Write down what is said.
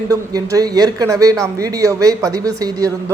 என்று ஏற்கனவே நாம் வீடியோவை பதிவு செய்திருந்தோம்.